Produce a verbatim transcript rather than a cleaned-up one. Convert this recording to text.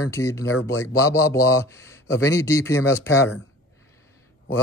Guaranteed to never break, blah, blah, blah, of any D P M S pattern.